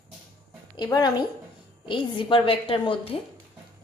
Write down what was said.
এবার আমি এই জিপার ব্যাগটার মধ্যে